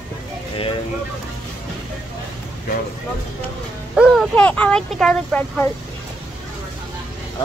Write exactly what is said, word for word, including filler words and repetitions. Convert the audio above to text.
And garlic bread. Ooh, okay, I like the garlic bread part.